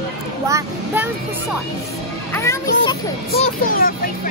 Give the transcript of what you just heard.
Right, very precise. And how many seconds? 4, 4 or 3, 3.